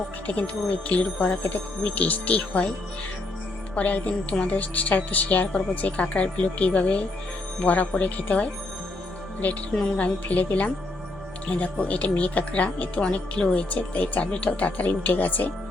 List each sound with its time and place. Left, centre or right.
0.3 s speech: left
3.8 s speech: left
6.0 s speech: left
15.0 s speech: left